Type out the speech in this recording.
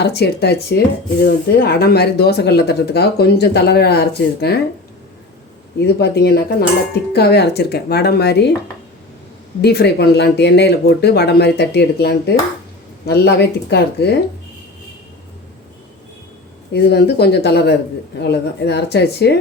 அரைச்சி எடுத்தாச்சு. இது வந்து அடை மாதிரி தோசைக்கல்லில் தட்டுறதுக்காக கொஞ்சம் தளர அரைச்சிருக்கேன். இது பார்த்திங்கனாக்கா நல்லா திக்காகவே அரைச்சிருக்கேன். வடை மாதிரி டீப் ஃப்ரை பண்ணலான்ட்டு எண்ணெயில் போட்டு வடை மாதிரி தட்டி எடுக்கலான்ட்டு நல்லாவே திக்காக இருக்குது. இது வந்து கொஞ்சம் தளர இருக்குது, அவ்வளோதான். இதை அரைச்சாச்சு.